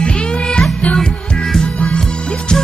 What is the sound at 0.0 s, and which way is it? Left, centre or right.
Music, left.